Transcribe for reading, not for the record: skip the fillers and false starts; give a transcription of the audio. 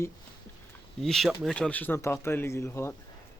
İş yapmaya çalışırsan tahtayla ilgili falan.